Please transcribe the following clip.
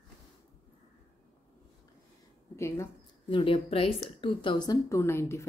ஓகேங்களா? இதனுடைய ப்ரைஸ் 2295.